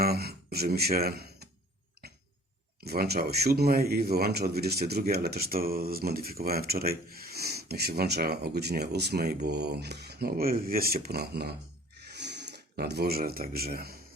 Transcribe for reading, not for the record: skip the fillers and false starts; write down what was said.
Że mi się włącza o 7 i wyłącza o 22, ale też to zmodyfikowałem wczoraj. Jak się włącza o godzinie 8, bo jest ciepło na dworze, także.